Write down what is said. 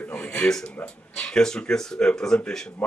ನಾವು ಈ ಕೇಸನ್ನ case to case presentation.